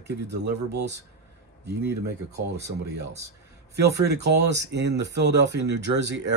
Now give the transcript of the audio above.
Give you deliverables, you need to make a call to somebody else. Feel free to call us in the Philadelphia, New Jersey area.